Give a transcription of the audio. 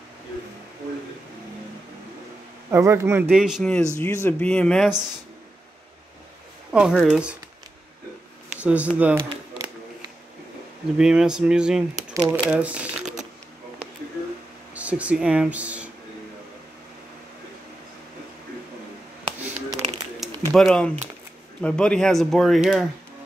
A recommendation is use a BMS. Oh, here it is. So this is the BMS I'm using, 12S, 60 amps. But my buddy has a board right here.